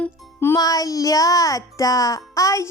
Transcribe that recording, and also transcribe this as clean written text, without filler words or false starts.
Малята, а